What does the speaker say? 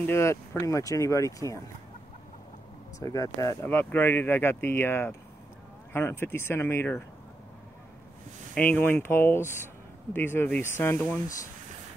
Do it, pretty much anybody can. So I got that. I've upgraded. I got the 150 centimeter angling poles. These are the Sund ones.